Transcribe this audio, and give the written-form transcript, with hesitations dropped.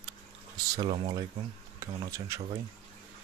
আসসালামু আলাইকুম, কেমন আছেন সবাই?